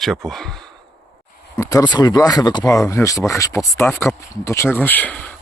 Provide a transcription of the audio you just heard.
Ciepło. No teraz jakąś blachę wykopałem, nie wiem, czy to była jakaś podstawka do czegoś.